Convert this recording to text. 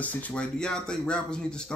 Situation. Do y'all think rappers need to start?